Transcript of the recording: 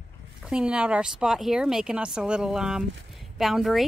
Cleaning out our spot here, making us a little boundary.